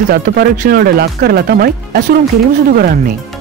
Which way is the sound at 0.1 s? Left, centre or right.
Right.